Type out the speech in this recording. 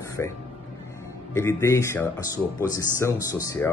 Fé. Ele deixa a sua posição social.